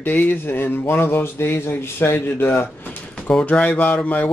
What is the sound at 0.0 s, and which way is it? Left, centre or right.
Speech, left.